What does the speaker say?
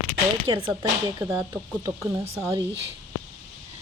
துவைக்கிற சத்தம் கேட்குதா? தொக்கு தொக்குன்னு, சாரி.